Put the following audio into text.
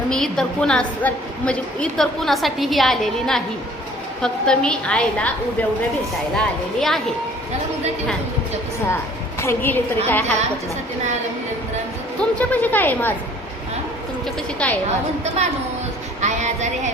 मी इतर कोणासाठी, म्हणजे इतर कोणासाठीही आलेली नाही, फक्त मी आईला उभ्या उभ्या भेटायला आलेली आहे. चला मग जाते उठून तुमच्यापासून. हा, गेली तरी काय हरकत नाही. आमच्यासाठी नाही आलं म्हणल्यानंतर आमचं तुमच्यापाशी काय आहे माझं? हा? तुमच्यापाशी काय आहे माझं? म्हणतं माणूस आई आजारी आहे.